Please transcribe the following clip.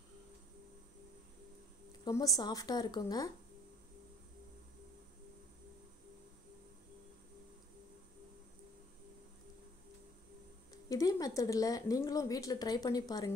ரொம்ப சாஃப்டாக இருக்குங்க. இதே மெத்தடில் நீங்களும் வீட்டில் ட்ரை பண்ணி பாருங்கள்.